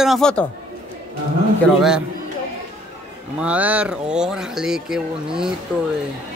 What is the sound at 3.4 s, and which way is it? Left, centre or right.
Speech, centre.